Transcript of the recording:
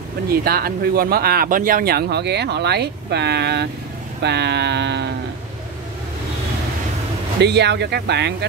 Bên gì ta, anh Huy quên mất. À, bên giao nhận họ ghé họ lấy và đi giao cho các bạn. Cái